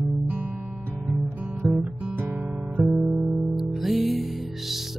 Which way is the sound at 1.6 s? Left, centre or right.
Centre.